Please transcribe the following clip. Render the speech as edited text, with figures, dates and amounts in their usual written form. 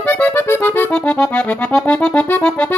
(no speech)